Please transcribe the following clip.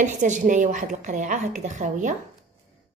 نحتاج هنايا واحد القريعه هكذا خاوية.